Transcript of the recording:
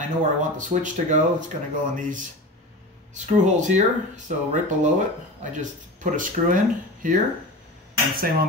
I know where I want the switch to go. It's going to go in these screw holes here. So right below it, I just put a screw in here, and same on